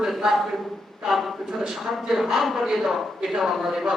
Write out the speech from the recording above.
তার পেছনে সাহায্যের হাত বাড়িয়ে দেওয়া, এটাও আল্লাহর ইবাদত।